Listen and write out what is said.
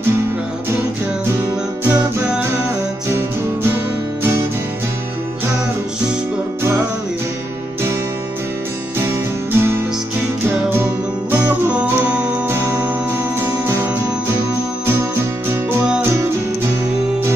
Rabunkan mata batinku, ku harus berpaling meski kau memohon. Walau ini.